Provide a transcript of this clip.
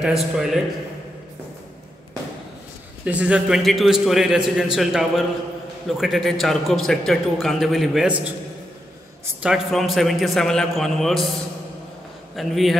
Attached toilet. This is a 22-story residential tower located at Charkop Sector 2, Kandivali West. Start from 77 lakh onwards, and we